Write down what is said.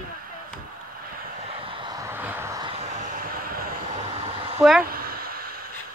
Where?